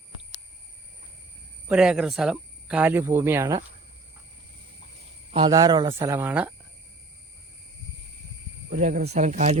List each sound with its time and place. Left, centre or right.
1.7 s speech: centre
5.3 s speech: centre
8.8 s speech: right